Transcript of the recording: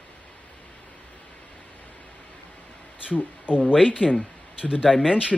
To awaken to the dimension